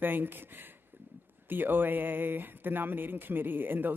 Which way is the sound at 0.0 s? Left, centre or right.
Right.